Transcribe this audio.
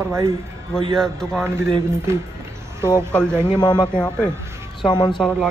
और भाई भैया दुकान भी देखनी थी, तो अब कल जाएंगे मामा के यहाँ पे, सामान सारा ला।